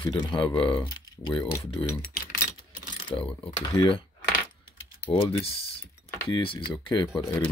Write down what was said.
You don't have a way of doing that one. Okay, here all this keys is okay, but I